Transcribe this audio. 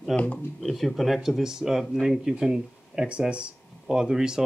If you connect to this link, you can access all the resources.